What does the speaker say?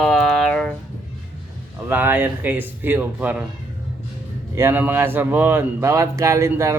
Baka yan kay SPO4. Yan ang mga sabon. Bawat calendar.